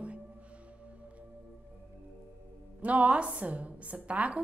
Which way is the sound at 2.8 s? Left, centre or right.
Right.